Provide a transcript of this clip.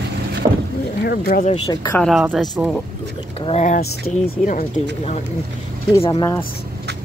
Her brother should cut all this little grass. Jeez, he don't do nothing. He's a mess.